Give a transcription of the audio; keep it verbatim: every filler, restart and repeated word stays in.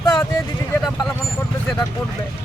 আছে, দিদি যেটা ভালো মনে করবে সেটা করবে।